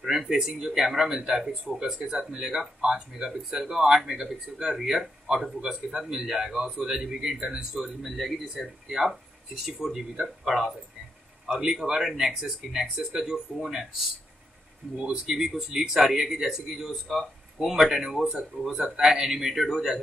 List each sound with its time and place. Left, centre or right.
0.0 s speech: centre
7.7 s speech: centre
11.7 s speech: centre